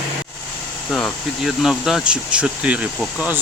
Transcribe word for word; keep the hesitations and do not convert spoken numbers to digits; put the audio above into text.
Так, під'єднав датчик, чотири показує.